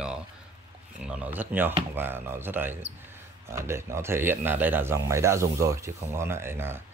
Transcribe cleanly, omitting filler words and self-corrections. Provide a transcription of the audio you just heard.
Nó rất nhỏ và nó rất là để nó thể hiện là đây là dòng máy đã dùng rồi chứ không có lại là.